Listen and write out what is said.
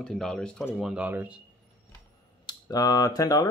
$21. $10.